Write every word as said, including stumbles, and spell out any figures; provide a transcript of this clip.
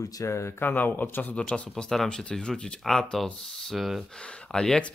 Kanał. Od czasu do czasu postaram się coś wrzucić, a to z AliExpress.